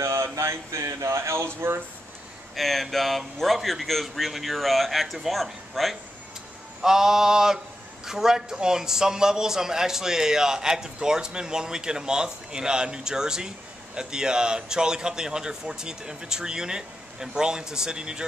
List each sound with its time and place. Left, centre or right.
0.0 s a sound: right
2.5 s speech: centre
6.8 s a man's voice: centre